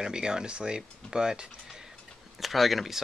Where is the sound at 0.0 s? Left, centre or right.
Centre.